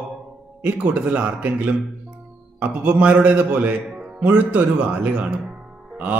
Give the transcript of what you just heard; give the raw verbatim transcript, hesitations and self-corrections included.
ഇക്കൂട്ടത്തിൽ ആർക്കെങ്കിലും അപ്പൂപ്പന്മാരുടേതുപോലെ മുഴുത്തൊരു വാല് കാണും. ആ.